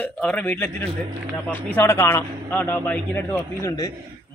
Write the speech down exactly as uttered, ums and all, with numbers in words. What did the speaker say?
അവരുടെ വീട്ടിലെത്തിയിട്ടുണ്ട്. പപ്പീസ് അവിടെ കാണാം. ആ ബൈക്കിന്റെ അടുത്ത് പപ്പീസ് ഉണ്ട്.